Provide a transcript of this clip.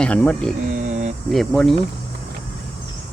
หันหมดอีก อืม เรียกบ่นี้